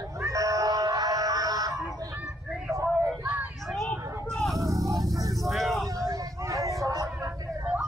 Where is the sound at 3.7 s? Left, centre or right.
Centre.